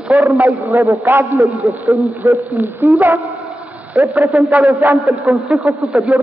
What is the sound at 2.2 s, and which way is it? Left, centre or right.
Speech, right.